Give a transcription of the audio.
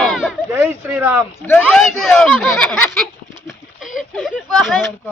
Jai Sriram. Jai Jai Sriram.